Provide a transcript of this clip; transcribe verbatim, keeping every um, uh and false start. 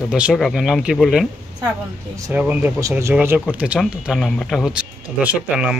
তো দর্শক, আপনার নাম কি বললেন? শ্রাবন্তী। শ্রাবন্তী আপুর সাথে যোগাযোগ করতে চান তো তার নাম্বারটা হচ্ছে, তো দর্শক তার নাম্বার।